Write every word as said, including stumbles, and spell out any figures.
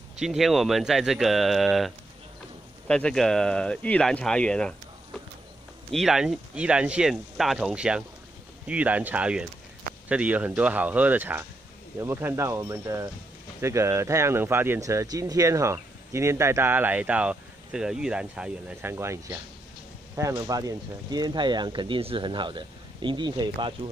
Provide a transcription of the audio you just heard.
今天我们在这个，在这个玉兰茶园啊，宜兰宜兰县大同乡玉兰茶园，这里有很多好喝的茶。有没有看到我们的这个太阳能发电车？今天哈，今天带大家来到这个玉兰茶园来参观一下太阳能发电车。今天太阳肯定是很好的，一定可以发出。